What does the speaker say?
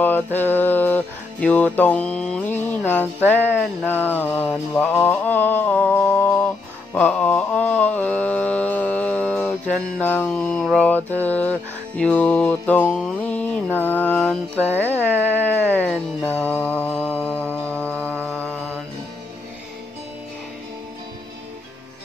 เธออยู่ตรงนี้นานแสนนานว่า ว่า เออฉันนั่งรอเธออยู่ตรงนี้นานแสนนาน